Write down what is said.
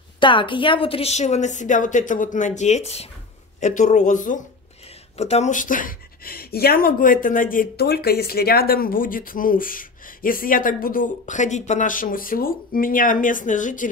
Так, я вот решила на себя вот это вот надеть, эту розу, потому что я могу это надеть только если рядом будет муж. Если я так буду ходить по нашему селу, меня местные жители